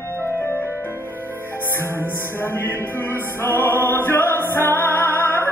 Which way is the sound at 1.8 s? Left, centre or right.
Left.